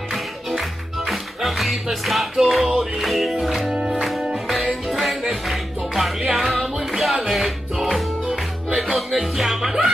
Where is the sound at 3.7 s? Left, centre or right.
Right.